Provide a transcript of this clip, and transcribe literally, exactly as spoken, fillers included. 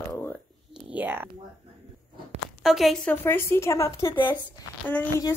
yeah. Okay, so first you come up to this, and then you just